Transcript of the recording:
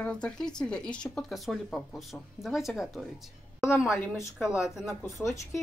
Разрыхлителя и щепотка соли по вкусу. Давайте готовить. Поломали мы шоколад на кусочки.